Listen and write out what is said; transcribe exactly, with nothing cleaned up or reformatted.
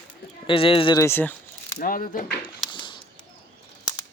এই যে এই যে রয়েছে।